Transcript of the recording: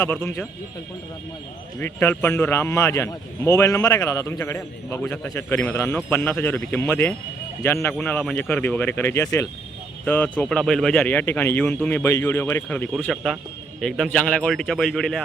बरं तुमचं? Vitthal पंडूराम Mahajan. Mobile number आहे का दादा तुमच्याकडे? बघू शकता शेतकरी मित्रांनो, 50,000 रुपये किंमत आहे. ज्यांना कुणाला म्हणजे खरेदी वगैरे करायची असेल तर चोपडा बैल बाजार या ठिकाणी येऊन तुम्ही बैलजोडी वगैरे खरेदी करू शकता. एकदम चांगल्या क्वालिटीच्या बैलजोडीला.